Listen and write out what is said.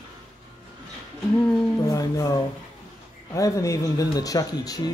But I know. I haven't even been to Chuck E. Cheese.